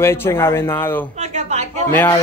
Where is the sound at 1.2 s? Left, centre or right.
Right.